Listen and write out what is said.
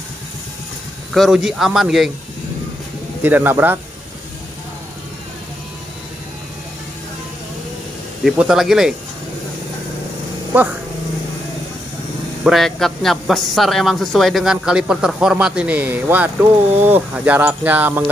Keruji aman, geng. Tidak nabrak. Diputar lagi, le. Wah. Bracketnya besar emang sesuai dengan kaliper terhormat ini. Waduh, jaraknya.